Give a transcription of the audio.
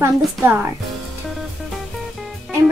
From the star. And